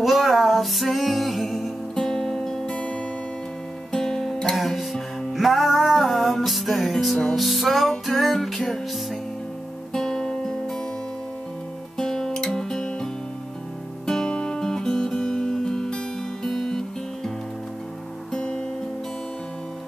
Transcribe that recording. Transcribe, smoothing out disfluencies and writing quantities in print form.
What I've seen as my mistakes are soaked in kerosene.